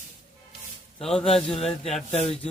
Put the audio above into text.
14 जुलै ते 28.